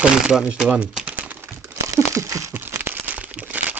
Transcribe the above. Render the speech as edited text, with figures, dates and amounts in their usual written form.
Komme ich gerade nicht dran.